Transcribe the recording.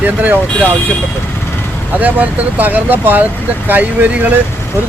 അടിയന്തര യോഗത്തിൽ ആവശ്യപ്പെട്ടത്. അതേപോലെ തന്നെ തകർന്ന പാലത്തിന്റെ കൈവരികൾ ഒരു